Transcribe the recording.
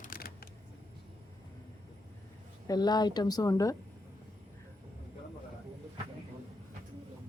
എല്ലാ ഐറ്റംസും ഉണ്ട്.